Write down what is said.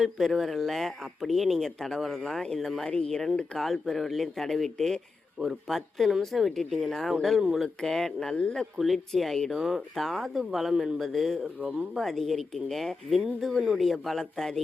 பெருவிரல்ல அப்படியே நீங்கள் தடவுறது தான். இந்த மாதிரி 2 கால் பெருவிரலையும் தடவிட்டு ஒரு 10 நிமிஷம் விட்டுட்டிங்கன்னா உடல் முழுக்க நல்ல குளிர்ச்சி ஆகிடும். தாது பலம் என்பது ரொம்ப அதிகரிக்குங்க. விந்துவினுடைய பலத்தை.